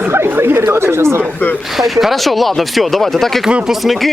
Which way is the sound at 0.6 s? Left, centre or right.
Right.